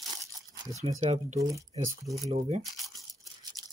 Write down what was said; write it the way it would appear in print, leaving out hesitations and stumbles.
इसमें से आप दो स्क्रू लोगे।